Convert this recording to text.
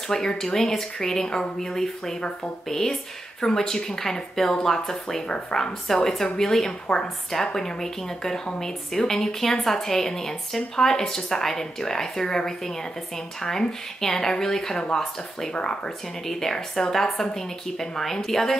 What you're doing is creating a really flavorful base from which you can kind of build lots of flavor from. So it's a really important step when you're making a good homemade soup, and you can saute in the Instant Pot. It's just that I didn't do it. I threw everything in at the same time and I really kind of lost a flavor opportunity there. So that's something to keep in mind. The other